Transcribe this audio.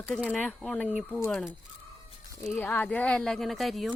ഇങ്ങനെ ഉണങ്ങി പോവാണ്. ഈ ആദ്യം ഇല ഇങ്ങനെ കരിയും.